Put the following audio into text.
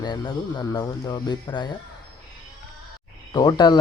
ಅನ್ನೋದು ನನ್ನ ಒಂದು ಅಭಿಪ್ರಾಯ. ಟೋಟಲ್.